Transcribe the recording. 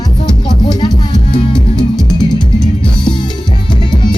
ขอบคุณนะคะ